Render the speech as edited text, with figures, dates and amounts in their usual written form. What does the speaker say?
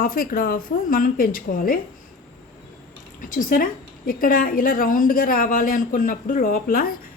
Half, ఇక్కడ half మనం పెంచుకోవాలి. చూసారా, ఇక్కడ ఇలా రౌండ్గా రావాలి అనుకున్నప్పుడు లోపల.